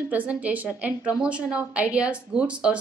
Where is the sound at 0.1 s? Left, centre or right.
Right.